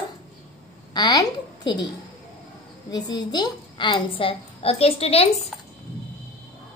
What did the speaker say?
and 3. This is the answer. Okay students.